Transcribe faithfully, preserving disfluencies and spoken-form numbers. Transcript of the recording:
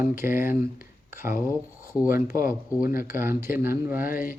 แคลน เขาควรพอกพูนอาการเช่นนั้นไว้